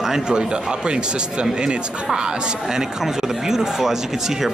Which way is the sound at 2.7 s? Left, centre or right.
Centre.